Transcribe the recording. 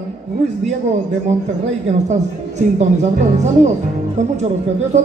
Ruiz Diego de Monterrey, que nos está sintonizando. Saludos, con mucho respeto.